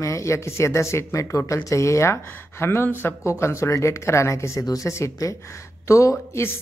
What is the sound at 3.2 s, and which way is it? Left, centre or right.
Speech, left.